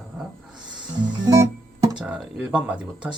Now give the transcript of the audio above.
자, 1번 마디부터.